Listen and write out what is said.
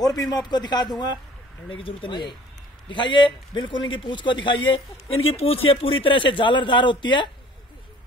और भी मैं आपको दिखा दूंगा, डरने की जरूरत नहीं है। दिखाइए बिल्कुल इनकी पूंछ को दिखाइए। इनकी पूंछ ये पूरी तरह से झालरदार होती है।